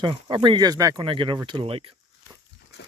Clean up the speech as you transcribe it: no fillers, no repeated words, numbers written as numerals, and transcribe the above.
So I'll bring you guys back when I get over to the lake.